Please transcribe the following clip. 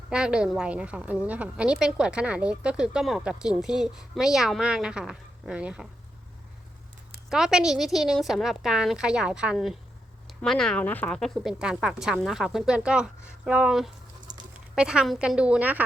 รากเดินไวนะคะ อันนี้นะคะ อันนี้เป็นขวดขนาดเล็กก็คือก็เหมาะกับกิ่งที่ไม่ยาวมากนะคะเนี่ยค่ะ ก็เป็นอีกวิธีหนึ่งสำหรับการขยายพันธุ์ มะนาวนะคะ ก็คือเป็นการปักชำนะคะ เพื่อนๆก็ลอง ไปทำกันดูนะคะ